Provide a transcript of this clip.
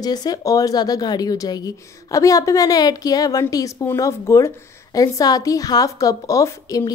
वजह से और ज़्यादा गाढ़ी हो जाएगी। अब यहाँ पे मैंने ऐड किया है 1 टीस्पून ऑफ गुड़ एंड साथ ही half cup of इमली।